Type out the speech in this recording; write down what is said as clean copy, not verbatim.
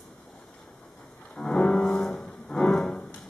(no speech)